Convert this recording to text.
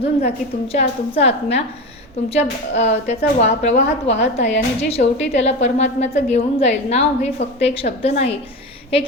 जा की तुमचा आत्म्या तुमच्या त्याचा प्रवाहात वाहत आहे आणि जे शेवटी त्याला परमात्म्याचं घेऊन जाईल. नाव हे फक्त एक शब्द नाही, हे.